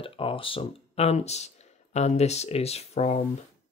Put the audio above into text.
Are some ants, and this is from